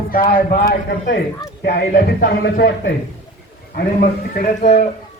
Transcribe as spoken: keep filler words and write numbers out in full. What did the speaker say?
काय बाय करतय ते आईला बी चांगलंच वाटतंय. आणि मग तिकडेच.